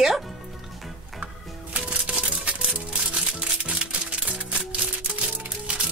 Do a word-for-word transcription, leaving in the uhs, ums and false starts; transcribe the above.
Here.